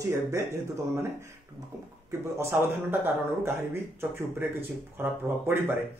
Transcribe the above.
ଏବେ, ଯେହେତୁ ତମେମାନେ ଅସାବଧାନତା କାରଣରୁ କାହାରି ବି ଚକ୍ଷୁ ଉପରେ କିଛି ଖରାପ ପ୍ରଭାବ ପଡ଼ିପାରେ।